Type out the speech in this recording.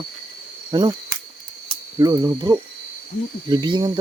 Ano? Lolo bro. Libingan.